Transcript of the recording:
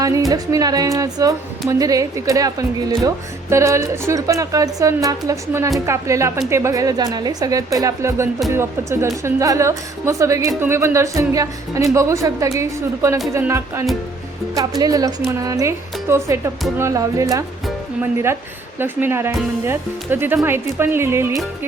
आणि लक्ष्मीनारायणाचं मंदिर आहे, तिकडे आपण गेलेलो. तर शूर्पणखाचं नाक लक्ष्मणाने कापलेलं, आपण ते बघायला जाणार आहे. सगळ्यात पहिलं आपलं गणपती बाप्पाचं दर्शन झालं मस्तपैकी. तुम्ही पण दर्शन घ्या आणि बघू शकता की शूर्पणखेचं नाक आणि कापलेलं लक्ष्मणाने, तो सेटअप पूर्ण लावलेला मंदिरात, लक्ष्मीनारायण मंदिरात. तर तिथं माहिती पण लिहिलेली की.